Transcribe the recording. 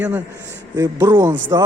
Bronz, da.